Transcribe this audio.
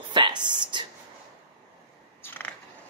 Fest.